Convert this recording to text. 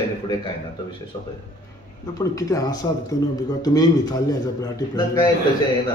आनी फुडें कांय ना, तो विशय सोंपयलो. ना, पूण कितें आसा तितून? Because तुमी विचारलें as a party. ना, कांय तशें येना.